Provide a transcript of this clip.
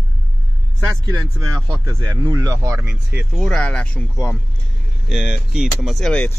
196.037 óraállásunk van. Kinyitom az elejét.